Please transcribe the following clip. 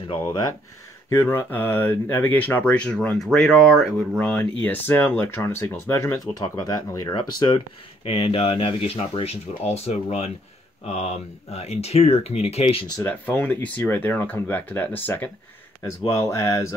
And all of that. He would run navigation operations runs radar. It would run ESM, electronic signals measurements. We'll talk about that in a later episode. And navigation operations would also run interior communications. So that phone that you see right there, and I'll come back to that in a second, as well as